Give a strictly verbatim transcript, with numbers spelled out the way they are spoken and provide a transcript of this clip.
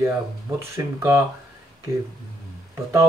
है मुतसिम का कि बताओ।